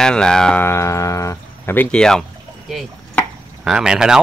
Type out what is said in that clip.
Là mẹ biết chi không? Chi? Hả, mẹ thợ nấu.